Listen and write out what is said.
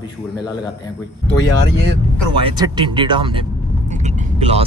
शुगल मेला लगाते हैं कोई। तो यार ये करवाए थे टिंडेड हमने ग्लास।